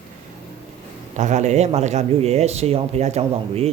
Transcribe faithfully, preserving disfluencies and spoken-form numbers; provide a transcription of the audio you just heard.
ဒါကလည်းမာလကာမြို့ရဲ့ရှေးဟောင်းဘုရားကျောင်းဆောင်တွေ။